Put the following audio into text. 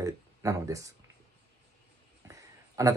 なのです。あなた。